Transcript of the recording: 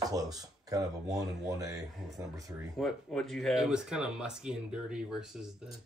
Close. Kind of a 1 and 1A with number 3. What'd you have? It was kind of musky and dirty versus the